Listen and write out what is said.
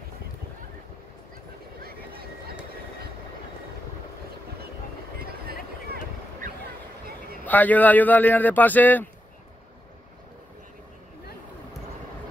Ayuda, ayuda, líneas de pase.